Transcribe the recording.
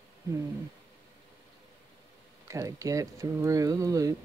Got to get it through the loop.